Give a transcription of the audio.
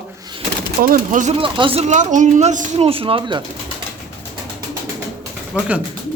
Alın hazırlar, oyunlar sizin olsun abiler. Bakın.